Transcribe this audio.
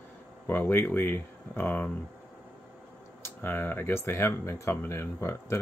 Well, lately, I guess they haven't been coming in, but then